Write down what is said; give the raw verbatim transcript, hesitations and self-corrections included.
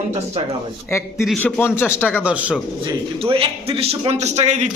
পঞ্চাশ টাকা ভাই। একত্রিশশো পঞ্চাশ টাকা দর্শক। জি, কিন্তু ওই একত্রিশশো পঞ্চাশ টাকাই দিতে।